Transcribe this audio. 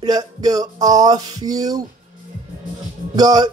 Let go off you. Got.